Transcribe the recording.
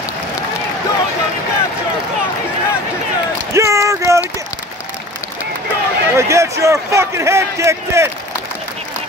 You're gonna get your fucking head kicked in! You're gonna get your fucking head kicked in!